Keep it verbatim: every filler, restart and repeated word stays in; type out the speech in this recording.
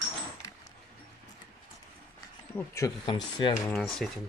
Ну, что-то там связано с этим.